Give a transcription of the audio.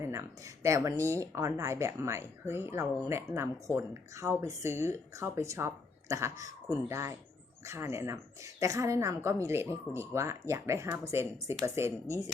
นะนำแต่วันนี้ออนไลน์แบบใหม่ เฮ้ย เราแนะนำคนเข้าไปซื้อเข้าไปช็อปนะคะ คุณได้ค่าแนะนำแต่ค่าแนะนำก็มี rate ให้คุณอีกว่าอยากได้ 5% 10%